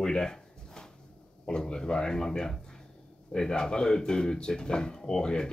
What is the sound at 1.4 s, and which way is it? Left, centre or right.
Speech, centre.